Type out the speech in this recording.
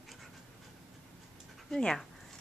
Yeah.